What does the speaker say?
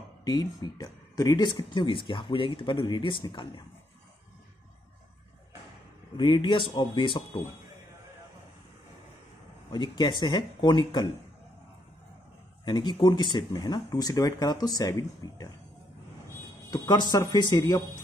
14 metre. तो radius कितनी होगी इसकी? हाफ हो जाएगी। तो पहले रेडियस निकाल लें हम, radius of base of tomb, और ये कैसे है? कोनिकल, यानी कि कोन की शेप में है ना, 2 से डिवाइड करा तो 7 मीटर। तो curve surface area.